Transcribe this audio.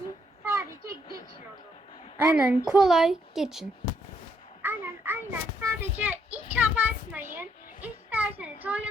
Sadece geçin onu. Aynen, kolay, geçin. Aynen, sadece hiç abartmayın. İsterseniz oyun.